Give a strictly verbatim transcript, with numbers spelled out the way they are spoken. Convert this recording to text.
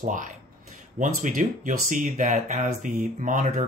Apply. Once we do, you'll see that as the monitor